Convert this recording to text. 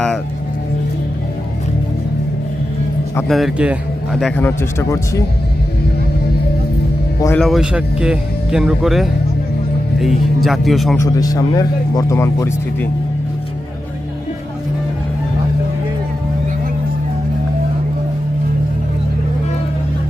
আপনাদেরকে দেখানোর চেষ্টা করছি পহেলা বৈশাখকে কেন্দ্র করে এই জাতীয় সংসদের সামনের বর্তমান পরিস্থিতি।